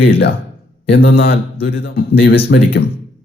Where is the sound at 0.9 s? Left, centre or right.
Left.